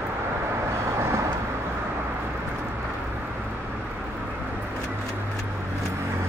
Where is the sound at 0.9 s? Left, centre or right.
Right.